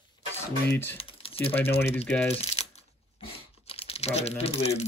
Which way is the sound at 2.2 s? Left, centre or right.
Left.